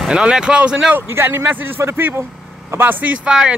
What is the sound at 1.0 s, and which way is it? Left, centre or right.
Speech, right.